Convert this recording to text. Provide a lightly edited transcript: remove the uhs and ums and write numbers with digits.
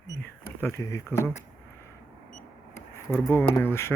І, так як я і казав, фарбований лише.